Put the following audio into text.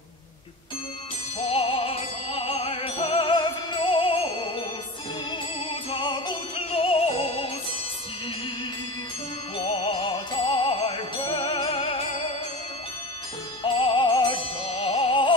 But I have no suitable clothes. See what I wear. A